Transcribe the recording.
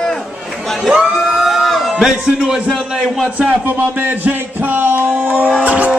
Make some noise, LA, one time for my man J. Cole.